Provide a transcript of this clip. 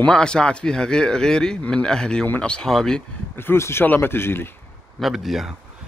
وما أساعد فيها غيري من أهلي ومن أصحابي، الفلوس إن شاء الله ما تجي لي، ما بدي إياها.